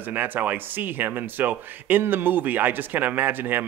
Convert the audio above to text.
And that's how I see him. And so in the movie, I just can't imagine him